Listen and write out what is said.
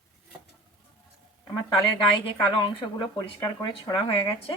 আমার তালের গায়ে যে কালো অংশগুলো পরিষ্কার করে ছড়া হয়ে গেছে।